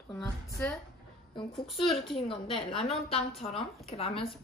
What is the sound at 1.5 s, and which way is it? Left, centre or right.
Speech, centre.